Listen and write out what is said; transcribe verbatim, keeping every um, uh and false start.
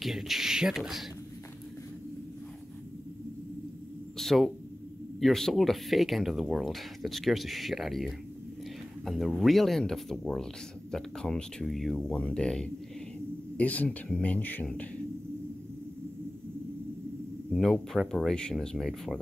Scared shitless. So you're sold a fake end of the world that scares the shit out of you. And the real end of the world that comes to you one day isn't mentioned. No preparation is made for